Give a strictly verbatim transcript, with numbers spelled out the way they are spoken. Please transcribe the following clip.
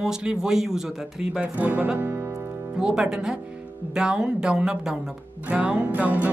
Mostly वही use होता है, three by four वाला। वो पैटर्न है down down up down up down down up।